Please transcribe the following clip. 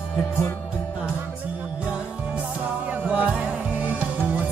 เหตุผลต่างๆที่ยังซ่อนไว้